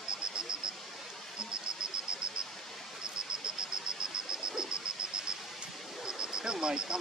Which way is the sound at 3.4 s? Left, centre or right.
Right.